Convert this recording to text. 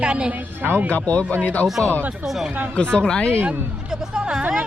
Au, gapo panggil tak rupa? Kesong lain. Kesong lain.